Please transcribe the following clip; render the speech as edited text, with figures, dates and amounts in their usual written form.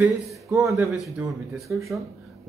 Please go under this video in the description.